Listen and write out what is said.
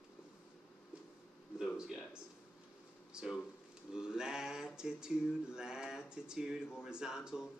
Those guys. So latitude, latitude, horizontal.